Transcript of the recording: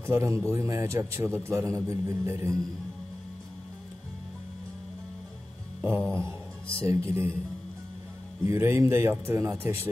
Kulakların duymayacak çığlıklarını bülbüllerin. Ah sevgili, yüreğimde yaktığın ateşle.